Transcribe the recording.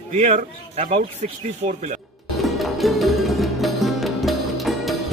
There about 64 pillars.